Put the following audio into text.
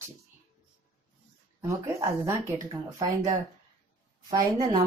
நமக்கு அதுதான் கேட்டிருக்காங்க. Find the